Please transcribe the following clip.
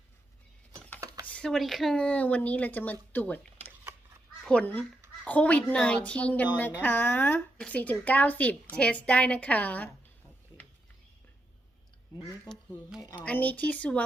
สวัสดีค่ะ วันนี้เราจะมาตรวจผลโควิด -19 กันนะคะ 4ถึง90 test ได้นะคะ โอเคนี่ก็คือให้เอา อันนี้ที่ swab.